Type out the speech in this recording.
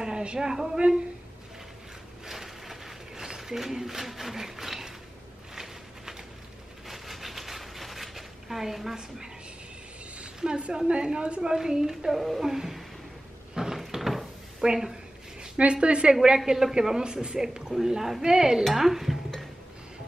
Para allá, joven. Usted entra por aquí. Ahí, más o menos. Más o menos bonito. Bueno, no estoy segura qué es lo que vamos a hacer con la vela.